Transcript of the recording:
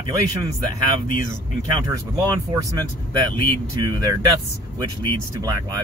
Populations that have these encounters with law enforcement that lead to their deaths, which leads to Black Lives.